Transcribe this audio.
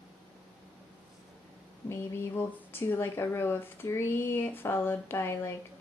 Maybe we'll do like a row of 3 followed by like